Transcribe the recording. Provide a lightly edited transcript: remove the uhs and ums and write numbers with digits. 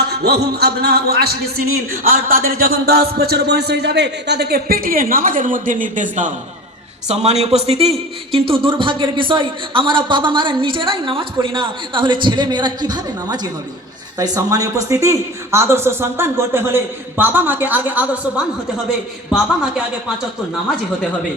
ওয়াহুম আবনা ও আশরি সিনিন, আর তাদের যখন 10 বছর বয়স হয়ে যাবে তাদেরকে পিটিয়ে নামাজের মধ্যে নির্দেশ দাও। সম্মানীয় উপস্থিতি, কিন্তু দুর্ভাগ্যের বিষয় আমরা বাবা মারা নিজেরাই নামাজ পড়ি না, তাহলে ছেলে মেয়েরা কিভাবে নামাজি হবে? তাই সম্মানীয় উপস্থিতি, আদর্শ সন্তান গড়তে হলে বাবা মাকে আগে আদর্শবান হতে হবে, বাবা মাকে আগে পাঁচ ওয়াক্ত নামাজি হতে হবে।